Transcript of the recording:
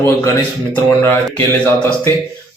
व गणेश मित्रमंडळात केले जात असते.